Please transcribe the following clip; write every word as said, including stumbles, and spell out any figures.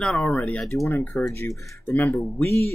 Not already, I do want to encourage you. Remember, we